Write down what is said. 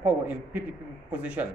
Power in PPP position.